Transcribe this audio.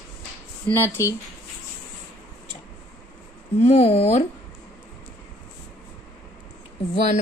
નથી. મોર 1.